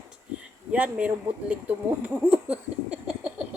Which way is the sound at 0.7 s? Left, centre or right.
Centre.